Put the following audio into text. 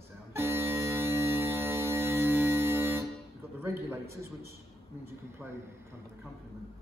Sound. You've got the regulators, which means you can play kind of an accompaniment.